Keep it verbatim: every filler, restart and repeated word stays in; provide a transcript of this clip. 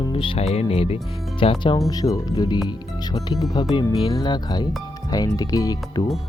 সঙ্গে সায়নের চাচা অংশ যদি সঠিকভাবে মেল না খায়, সায়নটিকে একটু।